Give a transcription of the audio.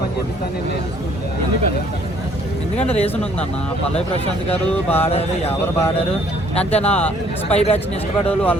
ఎందుకంటే రీజన్ ఉందన్న, పల్లవి ప్రశాంత్ గారు బాడారు, ఎవరు బాడారు అంతేనా? స్పై బ్యాచ్ని ఇష్టపడే వాళ్ళు.